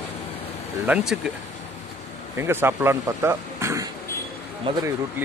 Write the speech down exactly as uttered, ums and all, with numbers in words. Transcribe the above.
லஞ்சுக்கு எங்கே சாப்பிட்லான்னு பார்த்தா மதுரை ரூட்லேயே.